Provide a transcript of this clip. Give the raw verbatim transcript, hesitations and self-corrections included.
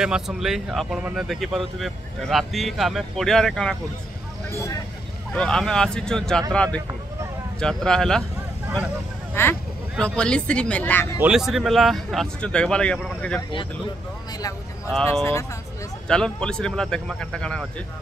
ମା ସମଲେଇ। ଆପଣମାନେ ଦେଖିପାରୁଥିବେ, ରାତି ଆମେ ପଡ଼ିଆରେ କାଣା କରୁଛୁ। ତ ଆମେ ଆସିଛୁ ଯାତ୍ରା ଦେଖି। ଯାତ୍ରା ହେଲା କାଣା? ପଲ୍ଲିଶ୍ରୀ ମେଲା। ପଲ୍ଲିଶ୍ରୀ ମେଲା ଆସିଛୁ ଦେଖବା ଲାଗି, ଆପଣମାନଙ୍କୁ ଯେନ୍ କହୁଥିଲୁ। ଆଉ ଚାଲନ୍, ପଲ୍ଲିଶ୍ରୀ ମେଲା ଦେଖମା କେନ୍ତା କାଣା ଅଛି।